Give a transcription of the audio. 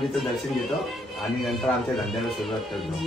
दर्शन घेतो आणि नंतर आमच्या धंद्याला सुरुवात करतो.